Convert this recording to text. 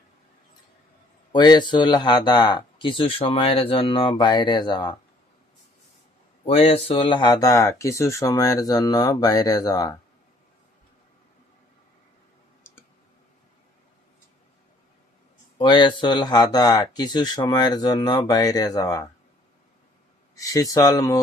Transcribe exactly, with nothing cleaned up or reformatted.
ওয়েসুল হাদা, কিছু সময়ের জন্য বাইরে যাওয়া। ওয়েসুল হাদা, কিছু সময়ের জন্য বাইরে যাওয়া। ওয়েসুল হাদা, কিছু সময়ের জন্য বাইরে যাওয়া। সিসল।